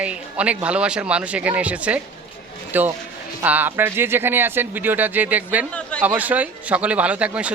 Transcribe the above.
অনেক ভালোবাসার মানুষ এখানে এসেছে। তো আপনারা যে যেখানে আছেন ভিডিওটা যে দেখবেন অবশ্যই সকলে ভালো থাকবেন।